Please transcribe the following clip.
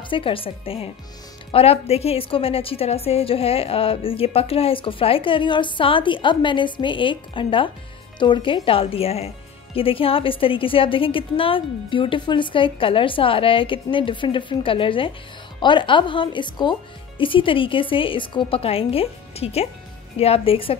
से कर सकते हैं। और अब देखें इसको मैंने अच्छी तरह से जो है ये पक रहा है, इसको फ्राई कर रही हूँ। और साथ ही अब मैंने इसमें एक अंडा तोड़ के डाल दिया है। ये देखें आप इस तरीके से, आप देखें कितना ब्यूटीफुल इसका एक कलर सा आ रहा है, कितने different different colours हैं। और अब हम इसको इसी तरीके से इसको पकाएंगे, ठीक है। ये आप देख सकते।